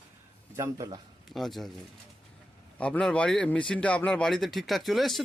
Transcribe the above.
জামতলা। আচ্ছা আচ্ছা, আপনার বাড়ি মেশিনটা আপনার বাড়িতে ঠিকঠাক চলে এসছে?